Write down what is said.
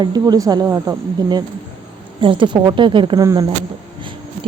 അടിപൊളി സ്ഥലമാണ് കേട്ടോ. പിന്നെ നേരത്തെ ഫോട്ടോ ഒക്കെ എടുക്കണമെന്നുണ്ടായിരുന്നു.